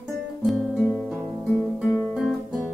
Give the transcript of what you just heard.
(no speech)